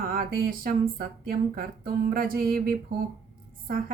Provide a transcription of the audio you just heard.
ആദേശം സത്യം കർത്തും വ്രജേ വിഭോ. സഹ.